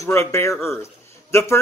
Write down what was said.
Were of bare earth. The